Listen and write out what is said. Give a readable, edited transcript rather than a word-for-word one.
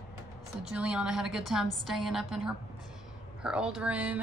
So Juliana had a good time staying up in her old room.